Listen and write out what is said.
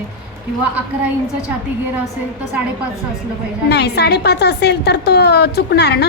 किंवा 11 इंच छाती घेर असेल तर 5.5 असलं पाहिजे? नाही, 5.5 असेल तर तो चुकणार ना.